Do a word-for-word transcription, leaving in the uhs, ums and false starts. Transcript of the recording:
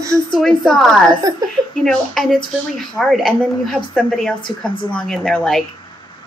The soy sauce? You know, and it's really hard. And then you have somebody else who comes along and they're like,